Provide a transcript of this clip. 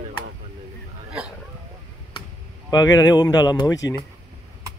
ပှၤဂဲၤတၢ်န့ၣ်အိၣ်မတၤလီၤ မၤဝဲကံန့ၣ်.